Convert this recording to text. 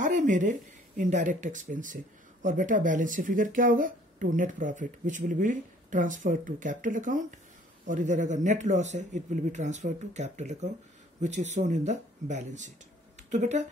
सारे मेरे indirect expense है। और बेटा बैलेंस फिगर क्या होगा, to net profit which will be transfer to capital account, और इधर अगर नेट लॉस है it will be transfer to capital account which is shown in the balance sheet. तो बेटा।